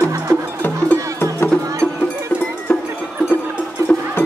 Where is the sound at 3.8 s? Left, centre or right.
Right.